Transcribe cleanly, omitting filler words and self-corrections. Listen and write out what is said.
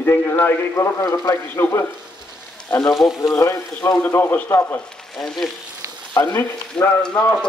Die denken ze nou, ik wil ook nog eens een plekje snoepen. En dan wordt de reet gesloten door Verstappen. En het is Aniek naast.